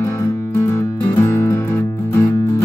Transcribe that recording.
(no speech)